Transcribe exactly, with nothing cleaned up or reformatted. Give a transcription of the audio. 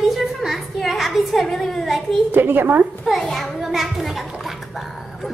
These were from last year. I have these 'cause I really, really like these. Didn't you get more? But yeah, we went back and I got the whole pack of them.